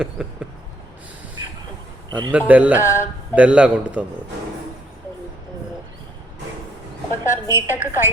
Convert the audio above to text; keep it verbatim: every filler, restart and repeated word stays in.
അന്ന് ഡെല്ല ഡെല്ല കൊണ്ടു തന്നത്. അപ്പൊ സാർ, ബിടെക്.